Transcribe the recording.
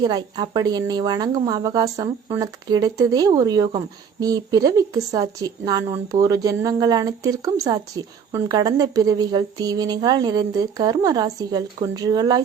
அப்படி என்னை வணங்கும் அவகாசம் உனக்கு கிடைத்ததே ஒரு யோகம். நீ பிறவிக்கு சாட்சி, நான் உன் பூர்வ ஜென்மங்கள் அனைத்திற்கும் சாட்சி. உன் கடந்த பிறவிகள் தீவினைகளால் நிறைந்து கர்ம ராசிகள் குன்றுகளாய்.